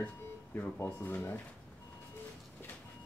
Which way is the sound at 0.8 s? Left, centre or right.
Left.